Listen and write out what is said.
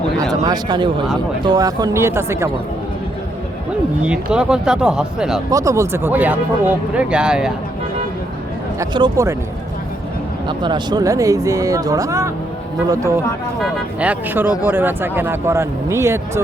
আচ্ছা, মাসখানেও হয়নি। তো এখন নিয়ত আছে কেমন? নিয়ে তোরা তা তো হচ্ছে না। কত বলছে খদ্দের? ওই 100-র ওপরে গায়ে। 100-র উপরে নিয়ে। আপনারা শুনলেন, এই যে জোড়া মূলত 100-র ওপরে বেচা কেনা করার নিয়ে।